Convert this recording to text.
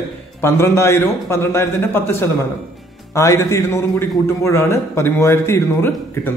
12,000-വും 12,000-ത്തിന്റെ 10% 1,200 കൂടി കൂട്ടുമ്പോഴാണ് 13,200 കിട്ടുന്നത്.